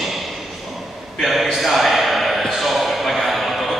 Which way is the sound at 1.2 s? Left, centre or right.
Centre.